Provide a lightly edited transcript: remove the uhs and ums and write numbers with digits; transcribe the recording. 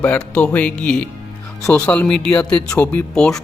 ব্যর্থ হয়ে গিয়ে সোশ্যাল মিডিয়াতে ছবি পোস্ট।